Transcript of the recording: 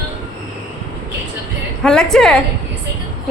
ভালো লাগছে?